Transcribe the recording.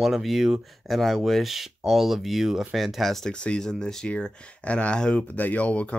One of you, and I wish all of you a fantastic season this year, and I hope that y'all will come.